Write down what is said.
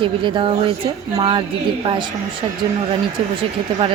টেবিলে দেওয়া হয়েছে। মা আর দিদির পায়ের সমস্যার জন্য ওরা নিচে বসে খেতে পারে।